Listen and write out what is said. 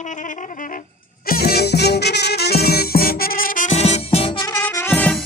(no speech)